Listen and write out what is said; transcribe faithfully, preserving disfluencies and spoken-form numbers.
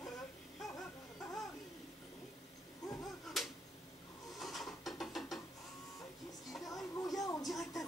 Qu'est-ce qui t'arrive, mon gars? On dirait que t'as